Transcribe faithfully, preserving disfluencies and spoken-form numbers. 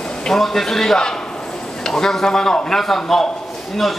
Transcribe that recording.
この手すりがお客様の皆さんの命。